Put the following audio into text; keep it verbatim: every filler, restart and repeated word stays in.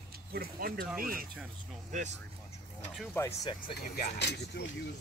Put them underneath Antennas don't weigh this very much at all. two by six that you've got. You still use.